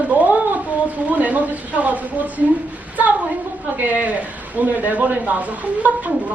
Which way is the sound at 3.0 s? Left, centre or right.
Right.